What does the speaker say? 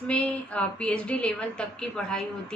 में PhD level तक की पढ़ाई होती।